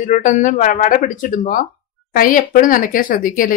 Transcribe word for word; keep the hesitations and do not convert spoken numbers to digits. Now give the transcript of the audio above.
ഇതിലോട്ടൊന്ന് വട പിടിച്ചിടുമ്പോൾ കൈ എപ്പോഴും നനയ്ക്കാൻ ശ്രദ്ധിക്കുക.